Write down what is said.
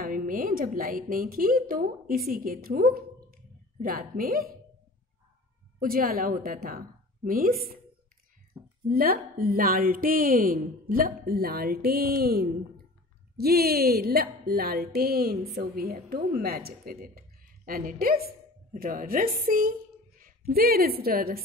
Time में जब light नहीं थी तो इसी के थ्रू रात में उजाला होता था। मीन्स ल लालटेन, ल लालटेन, ये ल लालटेन। So we have to match it with it and it is र रस्सी। Where is raw?